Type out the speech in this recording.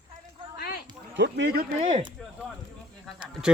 ชุดมีชุดมี